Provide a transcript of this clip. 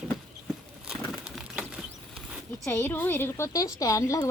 ఈ chair ఇరిగిపోతే stand లాగా.